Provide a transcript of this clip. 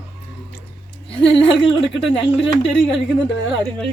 എല്ലാവർക്കും കൊടുക്കട്ടെ. ഞങ്ങൾ രണ്ടുപേരും കഴിക്കുന്നുണ്ട്, വേറെ ആരും.